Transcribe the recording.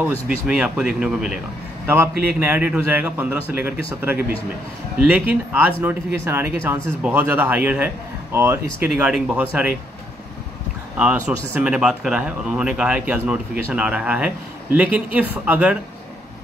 उस बीच में ही आपको देखने को मिलेगा। तब आपके लिए एक नया डेट हो जाएगा 15 से लेकर के 17 के बीच में। लेकिन आज नोटिफिकेशन आने के चांसेस बहुत ज़्यादा हायर है और इसके रिगार्डिंग बहुत सारे सोर्सेज से मैंने बात करा है और उन्होंने कहा है कि आज नोटिफिकेशन आ रहा है। लेकिन इफ़ अगर